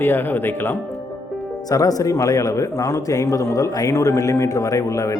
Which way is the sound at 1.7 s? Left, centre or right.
Left.